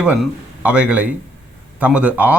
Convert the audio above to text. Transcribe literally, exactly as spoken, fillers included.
தேவன் அவைகளை தமது.